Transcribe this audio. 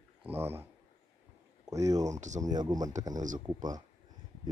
Unaona? Kwa hiyo mtazamaji wa Gomba, nataka niweze kupa.